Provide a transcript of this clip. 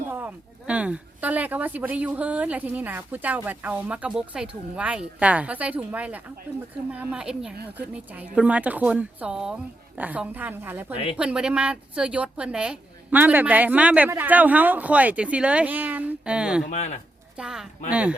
พร้อม เออ ตอนแรกก็ว่าสิบ่ได้อยู่เฮิรนแล้วทีนี้นะผู้เจ้าบัดเอามากระบกใส่ถุงไว้ จ้า พอใส่ถุงไว้แล้วเอ้าเพิ่นมาคือมาเอ็นหยังเหรอขึ้นในใจอยู่ เพิ่นมาจากคน สอง จ้ะ สองท่านค่ะ แล้วเพิ่นบ่ได้มาเสื้อยศเพิ่นเด้ มาแบบใดมาแบบเจ้าเฮาข่อยจังซี่เลย แม่น เออ ก็มาน่ะ จ้า มาแบบ